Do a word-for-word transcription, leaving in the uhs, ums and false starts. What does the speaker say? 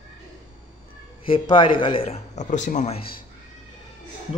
Repare, galera, aproxima mais.